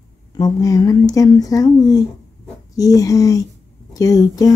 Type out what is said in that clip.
1560 chia 2 trừ cho.